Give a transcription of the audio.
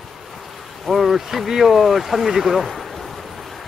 오늘 12월 3일이고요.